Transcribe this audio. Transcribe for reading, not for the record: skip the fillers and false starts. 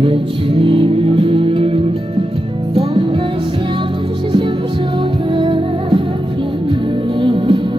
去。我们相识相守的甜蜜。